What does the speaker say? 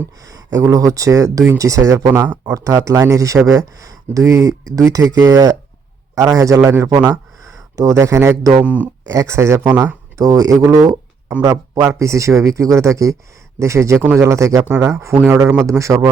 এগুলো হচ্ছে 2 ইঞ্চি সাইজের পোনা, অর্থাৎ লাইনের হিসাবে 2 থেকে 2,500 লাইনের পোনা। তো দেখেন একদম এক সাইজের পোনা। তো এগুলো আমরা পার পিস হিসেবে বিক্রি করে থাকি। দেশের যে কোনো জেলা থেকে আপনারা ফোনে অর্ডারের মাধ্যমে সরবরাহ।